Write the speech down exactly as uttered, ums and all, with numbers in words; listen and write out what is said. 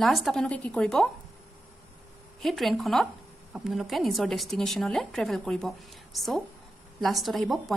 Last আপোনালোকে কি কৰিব? সেই ট্ৰেইনখনত আপোনালোকে নিজৰ ডেষ্টিনেশ্যনলৈ ট্ৰেভেল কৰিব। চ' লাষ্টত আহিব।